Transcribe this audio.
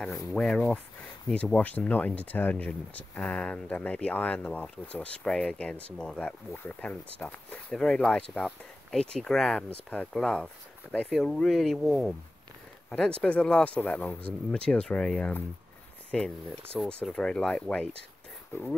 Wear off. Need to wash them, not in detergent, and maybe iron them afterwards or spray again some more of that water repellent stuff. They're very light, about 80 grams per glove, but they feel really warm. I don't suppose they'll last all that long because the material's very thin. It's all sort of very lightweight, but